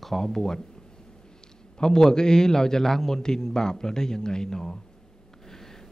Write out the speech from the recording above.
ขอบวช พอบวชก็เอ๊ะเราจะล้างมลทินบาปเราได้ยังไงหนอ